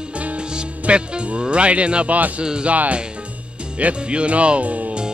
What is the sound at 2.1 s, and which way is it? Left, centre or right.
Speech, right.